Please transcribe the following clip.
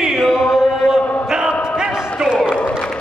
The Pastor.